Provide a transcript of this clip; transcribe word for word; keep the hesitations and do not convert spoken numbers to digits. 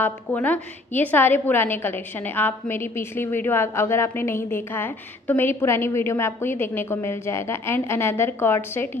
आपको ना ये सारे पुराने कलेक्शन है। आप मेरी पिछली वीडियो अगर आपने नहीं देखा है तो मेरी पुरानी वीडियो में आपको ये देखने को मिल जाएगा। And another cord set.